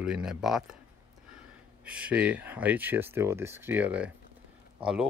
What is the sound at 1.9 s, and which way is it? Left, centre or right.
Speech, centre.